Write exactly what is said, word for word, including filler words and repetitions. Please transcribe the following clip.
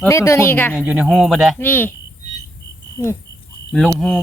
นี่ตัวนี้กะ อยู่ในหูบ่ได้ นี่ มันลงหู